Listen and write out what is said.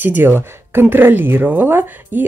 Сидела, контролировала и